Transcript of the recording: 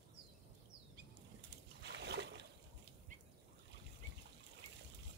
(no speech)